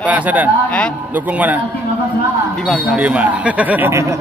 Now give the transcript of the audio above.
Pak Sadan? Dukung mana? Bima. Bima.